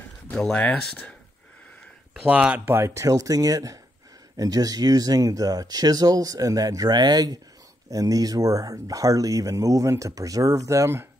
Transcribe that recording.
The last plot by tilting it and just using the chisels and that drag, and these were hardly even moving to preserve them.